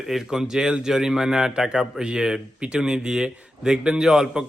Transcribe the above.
এরকম জেল জরিমানা টাকা পিটুনি দিয়ে দেখবেন যে অল্প।